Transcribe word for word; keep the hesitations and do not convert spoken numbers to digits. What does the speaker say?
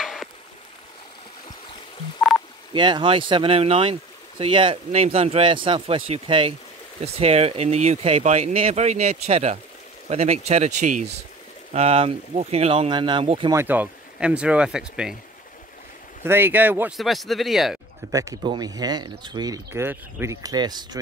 Yeah, hi, seven oh nine. So yeah, name's Andrea, Southwest U K, just here in the U K by near, very near Cheddar, where they make cheddar cheese. Um, walking along and um, walking my dog, M zero F X B. So there you go, watch the rest of the video. So Becky brought me here, it looks really good, really clear stream.